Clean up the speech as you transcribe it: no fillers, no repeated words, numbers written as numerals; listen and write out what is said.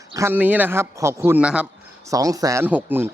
คันนี้นะครับขอบคุณนะครับ 260,000